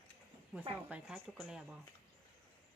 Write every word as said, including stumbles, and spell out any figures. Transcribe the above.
มื้อเช้าไปทาจุกแลบ่?